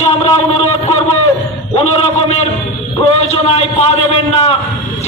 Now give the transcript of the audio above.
আমরা অনুরোধ করব, কোন রকমের প্রয়োজনায় পা দেবেন না।